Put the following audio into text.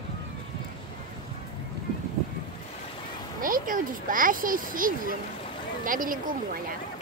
Мы тут с Басей сидим на берегу моря.